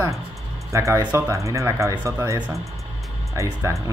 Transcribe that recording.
La cabezota, miren la cabezota de esa. Ahí está.